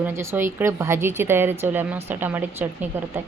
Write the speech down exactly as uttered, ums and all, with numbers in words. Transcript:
So इकडे भाजीची तयारी चालू आहे. मस्त टमाट्याची चटणी करत आहे.